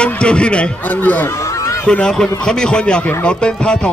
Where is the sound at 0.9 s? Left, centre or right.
Left.